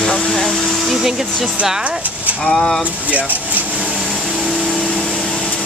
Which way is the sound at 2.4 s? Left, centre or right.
Centre.